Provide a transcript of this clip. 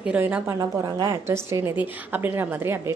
ஹீரோயினாக பண்ண போகிறாங்க ஆக்ட்ரஸ் ஸ்ரீநிதி அப்படின்ற மாதிரி அப்டேட்.